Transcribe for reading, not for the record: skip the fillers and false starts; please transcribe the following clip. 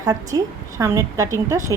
দেখাচ্ছি সামনের কাটিংটা।